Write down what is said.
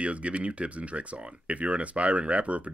Giving you tips and tricks on. If you're an aspiring rapper or